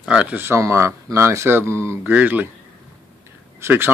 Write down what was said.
Alright, this is on my 97 Grizzly 600.